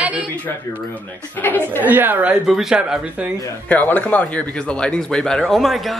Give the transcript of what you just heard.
Booby trap your room next time. Yeah, right? Booby trap everything. Yeah. Here, I want to come out here because the lighting's way better. Oh my god.